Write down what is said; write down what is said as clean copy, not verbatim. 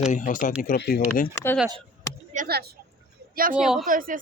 Tej ostatniej kropli wody. To też. Ja też. Ja już nie, bo to jest.